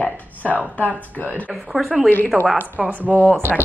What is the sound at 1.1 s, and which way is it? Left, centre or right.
Speech, left.